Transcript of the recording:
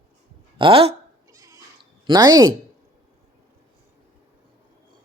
हा, नाही.